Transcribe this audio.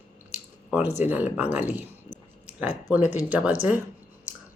Original বাঙালি। রাত 2:45 বাজে।